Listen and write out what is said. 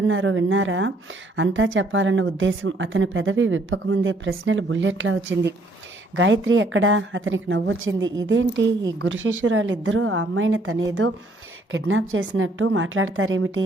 విన్నారా? అంతా చెప్పాలన్న ఉద్దేశం. అతని పెదవి విప్పకముందే ప్రశ్నలు బుల్లెట్లా వచ్చింది. గాయత్రి ఎక్కడా? అతనికి నవ్వొచ్చింది. ఇదేంటి ఈ గురు శిష్యురాలు ఇద్దరూ ఆ అమ్మాయిని తనేదో కిడ్నాప్ చేసినట్టు మాట్లాడతారేమిటి?